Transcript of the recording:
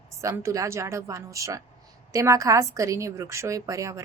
સમતુલા જાળવવાનો છે. તેમાં ખાસ કરીને વૃક્ષોએ પર્યાવરણ.